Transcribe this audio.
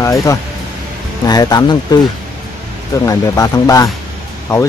Ấy thôi. Ngày 28 tháng 4, tức ngày 13 tháng 3, 6.